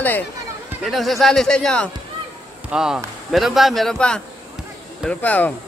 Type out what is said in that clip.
Sinong sasali sa inyo? Oh, meron pa, meron pa. Meron pa, oh.